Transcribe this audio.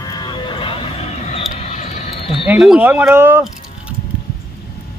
Em đang nói mà đâu.